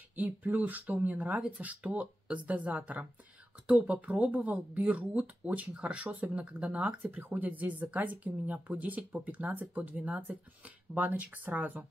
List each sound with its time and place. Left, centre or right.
0.1 s speech: right